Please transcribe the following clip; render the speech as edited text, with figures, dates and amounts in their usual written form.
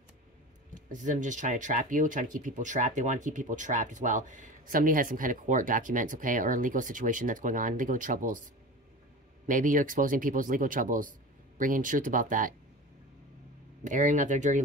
This is them just trying to trap you, trying to keep people trapped. They want to keep people trapped as well. Somebody has some kind of court documents, okay, or a legal situation that's going on, legal troubles. Maybe you're exposing people's legal troubles, bringing truth about that. Airing out their dirty